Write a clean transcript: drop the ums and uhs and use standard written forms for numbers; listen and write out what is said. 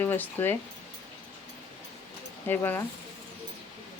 वस्तू आहे. हे बघा.